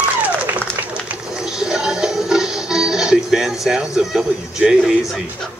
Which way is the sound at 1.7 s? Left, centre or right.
Centre.